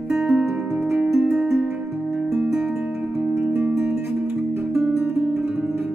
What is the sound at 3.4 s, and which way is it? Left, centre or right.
Music, right.